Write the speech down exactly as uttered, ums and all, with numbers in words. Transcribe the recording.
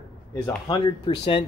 Is one hundred percent.